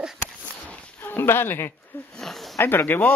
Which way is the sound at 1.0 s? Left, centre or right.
Left.